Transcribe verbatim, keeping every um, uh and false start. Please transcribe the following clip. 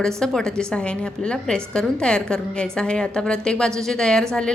थोडंसं बोटाच्या सहाय्याने आपल्याला प्रेस करून तयार करून घ्यायचं आहे. आता प्रत्येक बाजूचे तयार झाले.